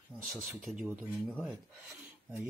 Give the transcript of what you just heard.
Со светодиодами мигает.